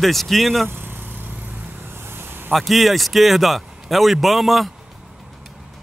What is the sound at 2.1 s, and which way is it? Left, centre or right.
Vehicle, right.